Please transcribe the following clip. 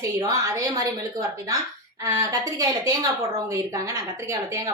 செய்கிறோம். அதே மாதிரி மெழுகு வரட்டி தான். கத்திரிக்காயில் தேங்காய் போடுறவங்க இருக்காங்க. நான் கத்திரிக்காயில் தேங்காய்.